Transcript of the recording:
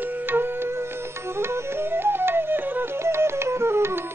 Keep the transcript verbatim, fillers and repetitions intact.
(no speech)